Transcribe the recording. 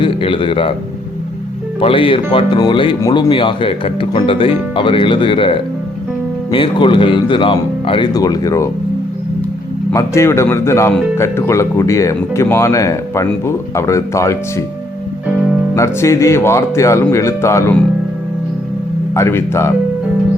எழுதுகிறார். பழைய ஏற்பாட்டு நூலை முழுமையாக கற்றுக்கொண்டதை அவர் எழுதுகிற மேற்கோள்களிலிருந்து நாம் அறிந்து கொள்கிறோம். மத்தேயுவிடமிருந்து நாம் கற்றுக்கொள்ளக்கூடிய முக்கியமான பண்பு அவரது தாழ்ச்சி. நற்செய்தியை வார்த்தையாலும் எழுத்தாலும் அறிவித்தார்.